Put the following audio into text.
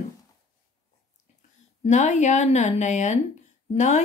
न य न नयन, न।